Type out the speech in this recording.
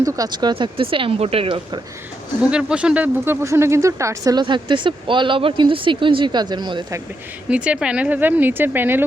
কিন্তু কাজ করা থাকতেছে, এমব্রয়ডারি ওয়ার্ক করা। বুকের পোর্শনটা কিন্তু টার্সেলও থাকতেছে, অল ওভার কিন্তু সিকোয়েন্সির কাজের মধ্যে থাকবে। নিচের প্যানেল থাকবে, নিচের প্যানেলও।